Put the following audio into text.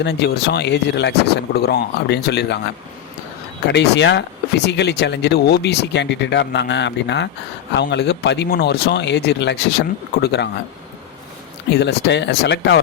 15 வருஷம் age relaxation கொடுக்குறோம் அப்படின்னு சொல்லியிருக்காங்க. கடைசியாக physically challenge OBC கேண்டிடேட்டாக இருந்தாங்க அப்படின்னா அவங்களுக்கு 13 வருஷம் ஏஜ் ரிலாக்ஸேஷன் கொடுக்குறாங்க. இதில் செலக்ட்.